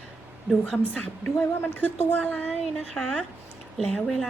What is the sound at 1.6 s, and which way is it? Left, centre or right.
A woman's voice, left.